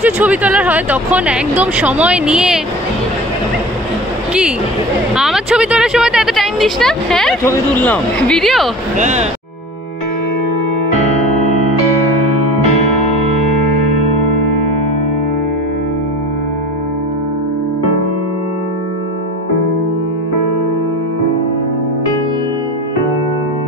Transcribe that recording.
ছবি তোলার হয় তখন একদম সময় নিয়ে। কি আমার ছবি তোলার সময় তো এত টাইম this না? হ্যাঁ ছবি তুললাম, ভিডিও। হ্যাঁ।